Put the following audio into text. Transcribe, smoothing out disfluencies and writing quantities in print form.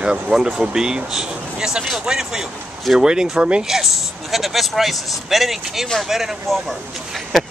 Have wonderful beads. Yes, amigo, waiting for you. You're waiting for me? Yes, we have the best prices. Better than Kmart, better than Walmart.